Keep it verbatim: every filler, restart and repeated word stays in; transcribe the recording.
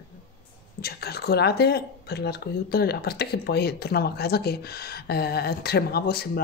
Cioè, calcolate per l'arco di tutta la... A parte che poi tornavo a casa che eh, tremavo, sembrava.